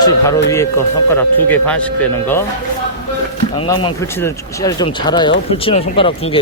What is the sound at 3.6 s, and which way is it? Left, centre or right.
Speech, centre.